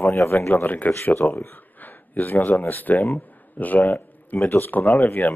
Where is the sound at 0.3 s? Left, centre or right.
Left.